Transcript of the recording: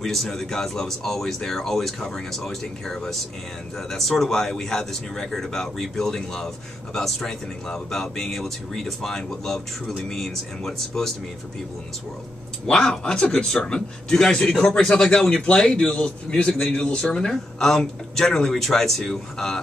We just know that God's love is always there, always covering us, always taking care of us, and that's sort of why we have this new record about rebuilding love, about strengthening love, about being able to redefine what love truly means and what it's supposed to mean for people in this world. Wow, that's a good sermon. Do you guys incorporate stuff like that when you play? Do a little music and then you do a little sermon there? Generally, we try to.